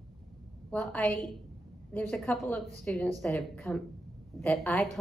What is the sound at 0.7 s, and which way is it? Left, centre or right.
A woman's voice, centre.